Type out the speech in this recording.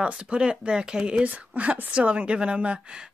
Else to put it. They're Katie's. I still haven't given them a